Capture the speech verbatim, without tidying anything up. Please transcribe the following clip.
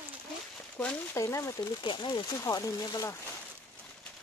Quấn tới nay mà tới li kẹt nó giờ sư họ nên nha bao.